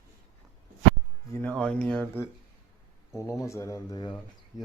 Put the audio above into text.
Yine aynı yerde olamaz herhalde ya.